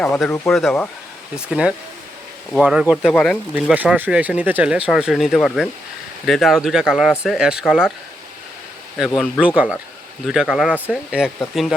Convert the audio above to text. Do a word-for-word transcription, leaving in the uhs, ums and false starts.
আমাদের উপরে দেওয়া স্ক্রিনে অর্ডার করতে পারেন, কিংবা সরাসরি এসে নিতে চাইলে সরাসরি নিতে পারবেন। এটাতে আরও দুইটা কালার আছে, অ্যাশ কালার এবং ব্লু কালার, দুইটা কালার আছে। এ একটা তিনটা।